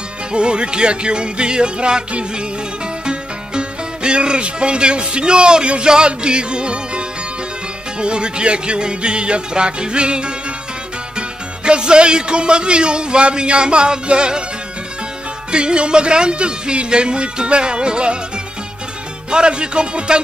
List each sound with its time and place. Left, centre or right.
0.3 s speech: right
3.1 s speech: right
15.5 s speech: right
19.3 s speech: right